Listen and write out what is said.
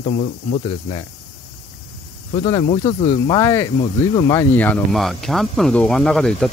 と思ってですね。それとね、もう一つ前、もうずいぶん前に、まあ、キャンプの動画の中で言ったと。